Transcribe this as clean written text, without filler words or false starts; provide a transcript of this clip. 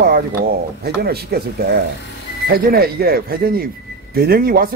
가지고 회전을 시켰을 때 회전에 이게 회전이 변형이 왔을.